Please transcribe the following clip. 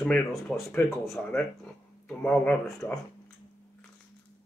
Tomatoes plus pickles on it, among other stuff.